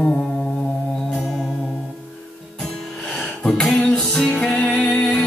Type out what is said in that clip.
We gean siken.